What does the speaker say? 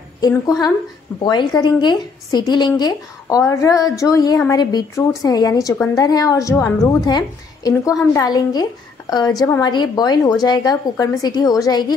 इनको हम बॉईल करेंगे, सीटी लेंगे और जो ये हमारे बीटरूट्स हैं यानी चुकंदर हैं और जो अमरूद हैं इनको हम डालेंगे। जब हमारी ये बॉईल हो जाएगा, कुकर में सीटी हो जाएगी।